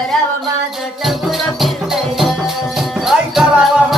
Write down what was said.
करावं माझं टकुर फिरतय. काय करावा?